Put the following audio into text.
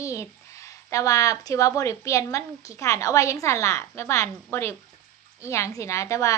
แต่ว่าที่ว่าบ่ได้เปลี่ยนมันขี้คร้านเอาไว้จั่งซั้นล่ะ แม่บ้านบ่ได้อิหยังซี้นะ แต่ว่า